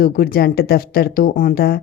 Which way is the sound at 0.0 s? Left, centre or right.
Left.